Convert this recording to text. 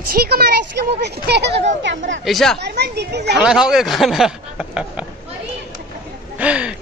छींक मारा इसके मुंह पे, फेंक दो कैमरा। ईशा, खाना खाओगे? खाना।